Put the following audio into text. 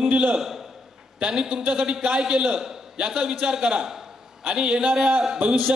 दिलं, त्यांनी तुमच्यासाठी काय केलं याचा विचार करा आणि येणाऱ्या भविष्यात.